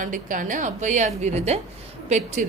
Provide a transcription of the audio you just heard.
ஆண்டுக்கான ஔவையார் விருதை பெற்று.